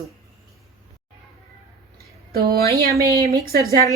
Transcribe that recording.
તો અહીંયા મેં મિક્સર જાર.